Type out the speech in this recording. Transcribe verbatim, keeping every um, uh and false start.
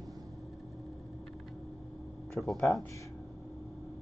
Triple patch.